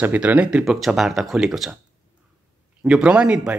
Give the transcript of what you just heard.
भित्र नै त्रिपक्ष वार्ता खोलेको छ। यो प्रमाणित भयो।